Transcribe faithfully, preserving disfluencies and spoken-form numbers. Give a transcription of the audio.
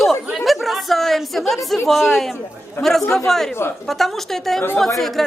Мы бросаемся, мы обзываем, мы разговариваем, потому что это эмоции играют.